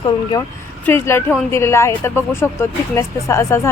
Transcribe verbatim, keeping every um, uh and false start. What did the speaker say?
करून घेऊन फ्रीजला ठेवून दिलेला आहे. तर बघू शकतो थिकनेस तसा असा झाला.